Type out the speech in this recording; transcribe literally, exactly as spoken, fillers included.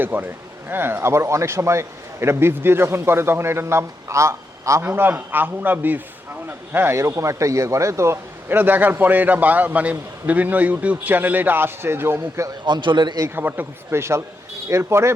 করে। হ্যাঁ, আবার অনেক সময় এটা বিফ দিয়ে যখন করে তখন এটার নাম আ- আহুনা আহুনা বিফ, হ্যাঁ, এরকম একটা ইয়ে করে। তো এটা দেখার পরে এটা বা- মানে বিভিন্ন ইউটিউব চ্যানেলে এটা আসছে যে অমুক অঞ্চলের এই খাবারটা খুব স্পেশাল। এরপরে।